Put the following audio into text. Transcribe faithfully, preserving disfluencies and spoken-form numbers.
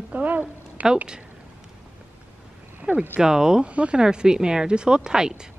Go out. Out. There we go. Look at our sweet mare. Just hold tight.